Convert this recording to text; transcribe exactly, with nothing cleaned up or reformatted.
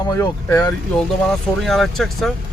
Ama yok, eğer yolda bana sorun yaratacaksa.